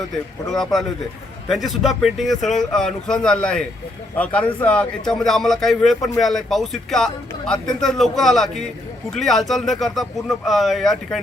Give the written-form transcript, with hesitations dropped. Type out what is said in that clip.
होते, फोटोग्राफर आले होते, त्यांचे सुद्धा पेंटिंग सगळं नुकसान झालेलं आहे. कारण याच्यामध्ये आम्हाला काही वेळ पण मिळाला नाही. पाऊस इतका अत्यंत लवकर आला की कुठलीही हालचाल न करता पूर्ण या ठिकाणी.